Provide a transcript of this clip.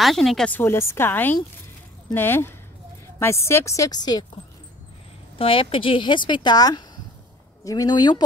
Né, que as folhas caem, né? Mas seco, seco, seco. Então é época de respeitar, diminuir um pouco.